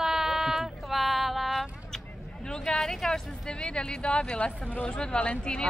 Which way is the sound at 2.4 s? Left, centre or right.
Centre.